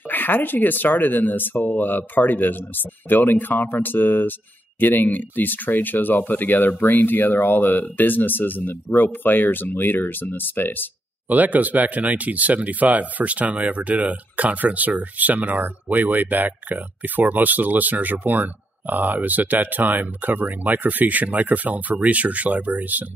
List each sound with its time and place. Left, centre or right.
0.1 s speech: left
11.2 s speech: right